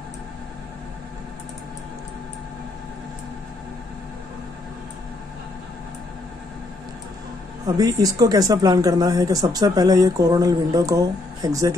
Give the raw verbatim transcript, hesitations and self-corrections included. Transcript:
अभी इसको कैसा प्लान करना है कि सबसे पहले ये कोरोनल विंडो को एग्जैक्टली।